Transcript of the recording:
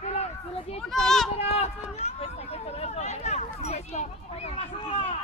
Sulla 10 libera! Questa.